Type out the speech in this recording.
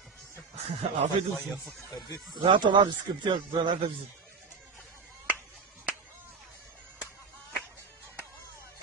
Afiyet olsun. Rahat ol abi, sıkıntı yok. Buralarda bizim.